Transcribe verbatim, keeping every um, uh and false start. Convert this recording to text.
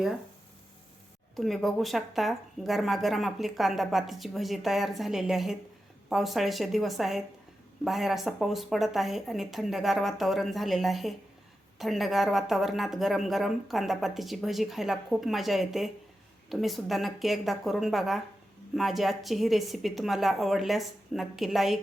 तुम्ही बघू शकता, गरमागरम आपली कांदा पातीची भजी तयार झालेली आहेत. पावसाळ्याचे दिवस आहेत, बाहेर असा पाऊस पडत आहे आणि थंडगार वातावरण झालेलं आहे. थंडगार वातावरणात गरम गरम कांदापातीची भजी खायला खूप मजा येते. तुम्हीसुद्धा नक्की एकदा करून बघा. माझी आजची ही रेसिपी तुम्हाला आवडल्यास नक्की लाईक.